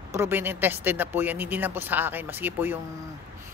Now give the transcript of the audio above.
Proven and tested na po yan. Hindi lang po sa akin, maski po yung